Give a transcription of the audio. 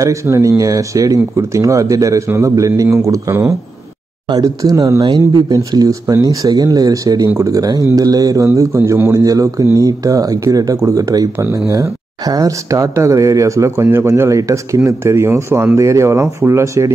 டைரெக்ஷனில் நீங்கள் ஷேடிங் கொடுத்தீங்களோ அதே டைரெக்ஷனில் தான் பிளெண்டிங்கும் கொடுக்கணும். அடுத்து நான் 9B pencil use பண்ணி second layer shading கொடுக்குறேன். இந்த லேயர் வந்து கொஞ்சம் முடிஞ்ச அளவுக்கு நீட்டாக அக்யூரேட்டாக கொடுக்க ட்ரை பண்ணுங்கள். ஹேர் ஸ்டார்ட் ஆகிற ஏரியாஸில் கொஞ்சம் கொஞ்சம் லைட்டாக ஸ்கின்னு தெரியும். ஸோ அந்த ஏரியாவெல்லாம் ஃபுல்லாக ஷேடிங்.